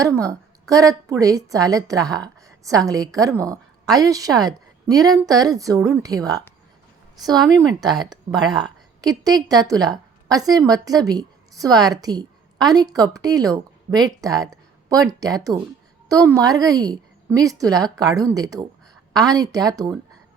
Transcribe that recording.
कर्म करत पुढे चालत राहा. चांगले कर्म आयुष्यात निरंतर जोडून ठेवा. स्वामी म्हणतात, बाळा, कित्येकदा तुला असे मतलबी, स्वार्थी आणि कपटी लोक भेटतात, पण त्यातून तो मार्गही मीच तुला काढून देतो आणि त्यातून.